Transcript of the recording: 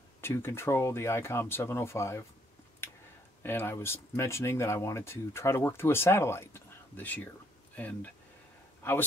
to control the ICOM 705, and I was mentioning that I wanted to try to work through a satellite this year, and I was